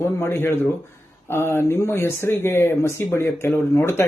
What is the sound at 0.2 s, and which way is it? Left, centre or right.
A man's voice, left.